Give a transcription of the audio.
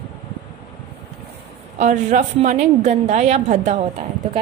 और रफ माने गंदा या भद्दा होता है। तो।